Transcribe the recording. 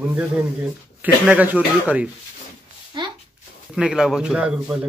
थे इनके। कितने का चोरी हुई करीब? कितने के लगभग चोरी? लाख रुपए।